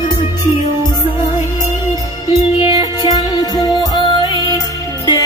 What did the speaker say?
Chiều rơi nghe trăng thu ơi.